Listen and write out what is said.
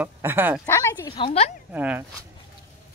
Sáng nay chị phỏng vấn. À.